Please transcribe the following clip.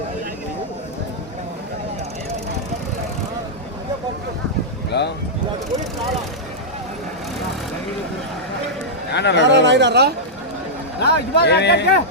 Hello.